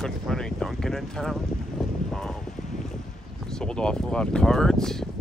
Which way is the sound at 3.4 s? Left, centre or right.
Centre.